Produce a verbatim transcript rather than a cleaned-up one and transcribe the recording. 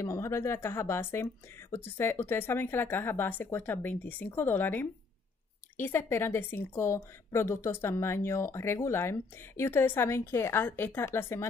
Vamos a hablar de la caja base. Ustedes, ustedes saben que la caja base cuesta veinticinco dólares y se esperan de cinco productos tamaño regular. Y ustedes saben que esta, la semana